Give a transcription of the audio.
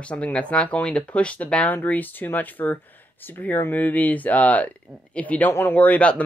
Something that's not going to push the boundaries too much for superhero movies. If you don't want to worry about the